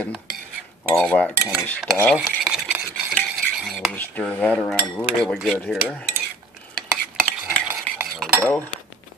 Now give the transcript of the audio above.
And all that kind of stuff. We'll just stir that around really good here. There we go.